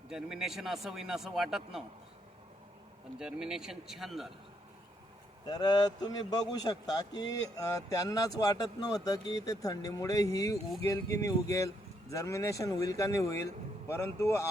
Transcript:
Germination असं होईन असं वाटत नव्हतं, पण जर्मिनेशन छान झालं. तर तुम्ही बघू शकता की त्यांनाच वाटत नव्हतं की ते थंडीमुळे ही उगेल की नाही उगेल, जर्मिनेशन होईल का नाही होईल, परंतु.